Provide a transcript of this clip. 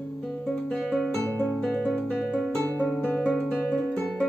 (no speech)